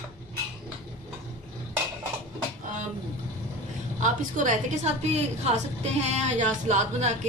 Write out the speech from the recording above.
आप इसको रायते के साथ भी खा सकते हैं या सलाद बना के।